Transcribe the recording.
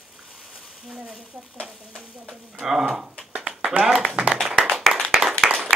Claps.